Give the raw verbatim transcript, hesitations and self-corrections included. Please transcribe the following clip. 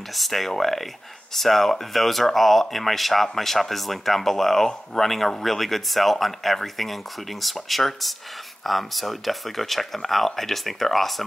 Stay Away. So those are all in my shop. My shop is linked down below, running a really good sale on everything, including sweatshirts. Um, so definitely go check them out. I just think they're awesome.